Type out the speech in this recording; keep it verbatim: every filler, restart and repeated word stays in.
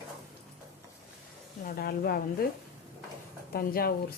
என்னோடய அல்வா வந்து தஞ்சாவூர்.